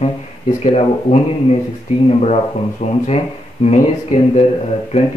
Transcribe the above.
हैं। इसके अलावा ओनियन में 16 number of chromosomes हैं। मेज़ के अंदर 20।